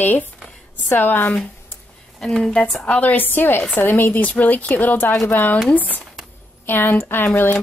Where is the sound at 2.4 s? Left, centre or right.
Centre.